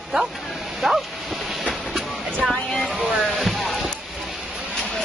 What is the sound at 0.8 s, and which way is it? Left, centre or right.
Dog, centre.